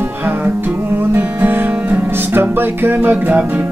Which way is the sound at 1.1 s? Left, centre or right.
Right.